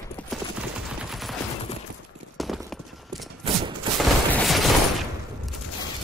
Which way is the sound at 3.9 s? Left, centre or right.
Centre.